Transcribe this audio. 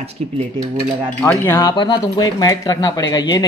कांच की प्लेट है वो लगा दी। और यहाँ पर ना तुमको एक मैट रखना पड़ेगा, ये नहीं।